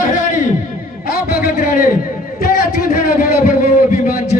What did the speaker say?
રાણી, આ ભગત રાણે તેના ચૂંદડાના ઘોડા પર બહુ અભિમાન છે.